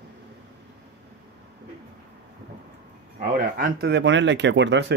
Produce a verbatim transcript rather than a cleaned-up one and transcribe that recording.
Ahora, antes de ponerla hay que acordarse.